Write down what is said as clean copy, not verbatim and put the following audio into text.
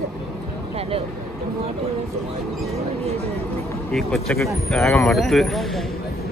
ഈ കൊച്ചൊക്കെ ആകെ മടുത്ത്.